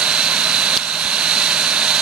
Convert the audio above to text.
(no speech)